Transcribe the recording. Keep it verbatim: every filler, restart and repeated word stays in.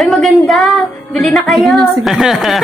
Ay, maganda! Bili na kayo! Sige na, sige.